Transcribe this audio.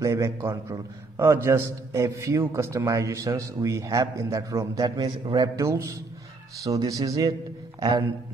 Playback control, or just a few customizations we have in that ROM. That means RevTools. So this is it. And